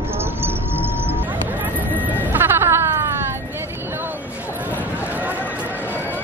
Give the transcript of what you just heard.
Very long.